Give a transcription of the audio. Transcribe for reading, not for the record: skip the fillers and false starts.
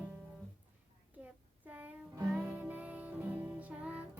เก็บใจไว้ในลิ้นชัก